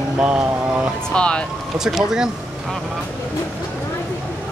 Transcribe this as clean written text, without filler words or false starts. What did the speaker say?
It's hot. What's it called again? I don't know.